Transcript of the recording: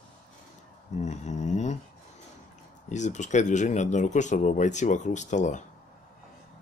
Угу. И запускай движение одной рукой, чтобы обойти вокруг стола.